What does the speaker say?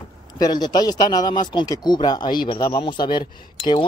Pero el detalle está nada más con que cubra ahí, ¿verdad? Vamos a ver qué onda.